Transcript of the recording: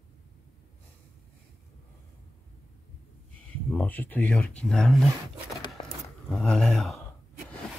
Może to i oryginalne Valeo.